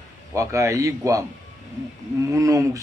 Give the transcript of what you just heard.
Wakaigwa muno.